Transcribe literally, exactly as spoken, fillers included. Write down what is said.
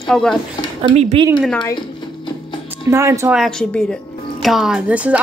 Oh god, of me beating the night. Not until I actually beat it. God, this is.